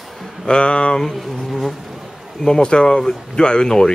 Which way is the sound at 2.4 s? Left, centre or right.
Left.